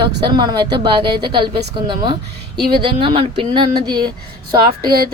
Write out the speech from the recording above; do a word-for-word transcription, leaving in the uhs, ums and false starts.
ఒకసారి మనమైతే బాగా అయితే కలిపేసుకుందాము. ఈ విధంగా మన పిండి అన్నది సాఫ్ట్గా అయితే.